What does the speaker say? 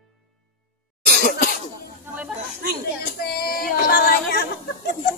Kepalanya.